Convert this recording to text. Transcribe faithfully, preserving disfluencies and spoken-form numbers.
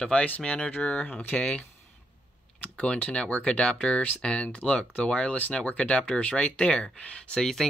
Device manager, okay. Go into network adapters, and look, the wireless network adapter is right there. So you think